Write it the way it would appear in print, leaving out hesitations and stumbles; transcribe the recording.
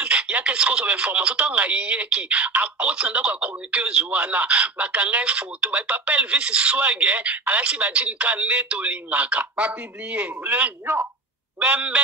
Yaka esika ozwa bainformation. Ntango ayeki, akoti na ndako ya chroniqueuse wana, bakanga ye foto, papa Elvis swag alati bajeans ka nde tolingaka. Bapublier. Le gens bembe.